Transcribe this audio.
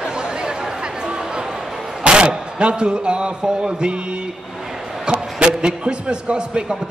Alright, now to for the Christmas cosplay competition.